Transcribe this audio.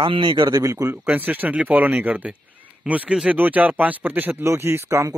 काम नहीं करते, बिल्कुल कंसिस्टेंटली फॉलो नहीं करते। मुश्किल से 2, 4, 5% लोग ही इस काम को।